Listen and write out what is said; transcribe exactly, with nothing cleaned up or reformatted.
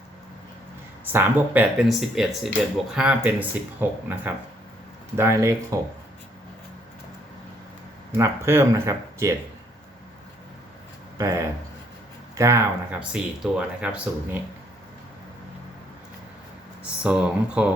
สามบวกแปดเป็น สิบเอ็ด สิบเอ็ดบวกห้าเป็น สิบหก นะครับ ได้เลข หก นับเพิ่มนะครับ เจ็ด แปด เก้า นะครับ สี่ ตัวนะครับ สูตรนี้ สองพอ